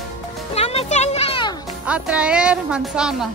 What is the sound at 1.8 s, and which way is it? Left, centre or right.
A woman's voice, centre.